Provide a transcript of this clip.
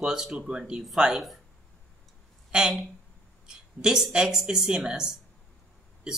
Equals to 25, and this x is same as